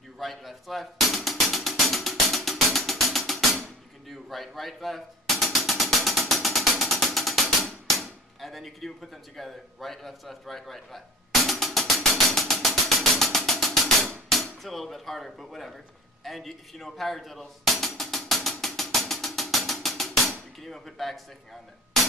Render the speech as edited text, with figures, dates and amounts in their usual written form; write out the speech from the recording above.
Do right, left, left. You can do right, right, left. And then you can even put them together, right, left, left, right, right, left. It's a little bit harder, but whatever. And if you know paradiddles, you can even put backsticking on there.